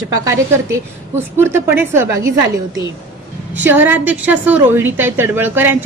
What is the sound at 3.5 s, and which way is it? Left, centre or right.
A woman's voice, centre.